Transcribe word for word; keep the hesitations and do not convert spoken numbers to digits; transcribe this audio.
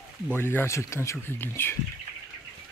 Bali gerçekten çok ilginç.